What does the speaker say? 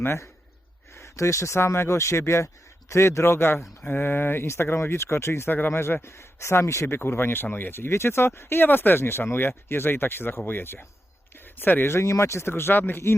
To jeszcze samego siebie, ty droga instagramowiczko czy instagramerze, sami siebie kurwa nie szanujecie. I wiecie co? I ja was też nie szanuję, jeżeli tak się zachowujecie. Serio, jeżeli nie macie z tego żadnych innych